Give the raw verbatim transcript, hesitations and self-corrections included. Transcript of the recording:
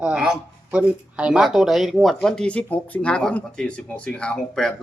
เออ เอา เพิ่นให้มาตัวใดงวดวันที่ สิบหก สิงหาคม วันที่ สิบหก สิงหาหกแปด